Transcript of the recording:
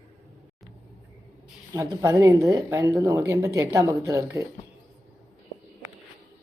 அடுத்து 15. 15 வந்து உங்களுக்கு 88ஆம் பக்கத்தில் இருக்குது.